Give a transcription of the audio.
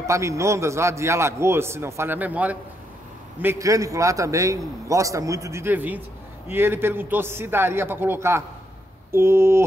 Epaminondas, lá de Alagoas, se não falha a memória, mecânico lá também, gosta muito de D20, e ele perguntou se daria para colocar o